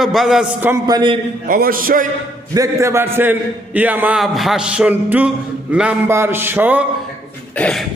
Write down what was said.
বাজাজ কোম্পানির অবশ্যই দেখতে পাচ্ছেন Yamaha version 2 number সহ।